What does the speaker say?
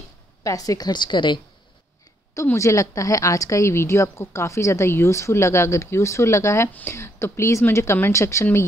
पैसे खर्च करें। तो मुझे लगता है आज का ये वीडियो आपको काफ़ी ज़्यादा यूज़फुल लगा। अगर यूज़फुल लगा है तो प्लीज़ मुझे कमेंट सेक्शन में।